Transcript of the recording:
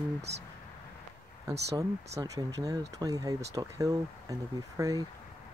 and Son, Sanitary Engineers, 20 Haverstock Hill, NW3.